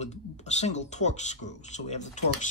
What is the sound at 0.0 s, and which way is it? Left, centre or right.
Speech, left.